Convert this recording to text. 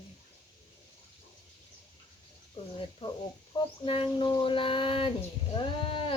เปิดพระอบพบนางโนรานี่